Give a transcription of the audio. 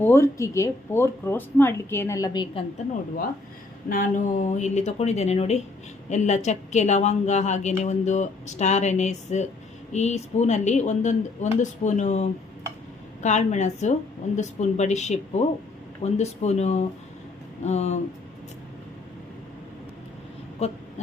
ಪೋರ್ಕಿಗೆ pork roast ಮಾಡಲಿಕ್ಕೆ ಏನೆಲ್ಲ ಬೇಕಂತ ನೋಡುವ. ನಾನು ಇಲ್ಲಿ ತಗೊಂಡಿದ್ದೇನೆ ನೋಡಿ, ಎಲ್ಲ ಚಕ್ಕೆ, ಲವಂಗ, ಹಾಗೆಯೇ ಒಂದು ಸ್ಟಾರ್ ಎನೇಸ್. ಈ ಸ್ಪೂನಲ್ಲಿ ಒಂದು ಸ್ಪೂನು ಕಾಳುಮೆಣಸು, ಒಂದು ಸ್ಪೂನ್ ಬಡಿಶೆಪ್ಪು, ಒಂದು ಸ್ಪೂನು.